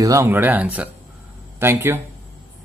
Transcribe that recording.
இதுதான் உங்களுடைய answer. Thank you.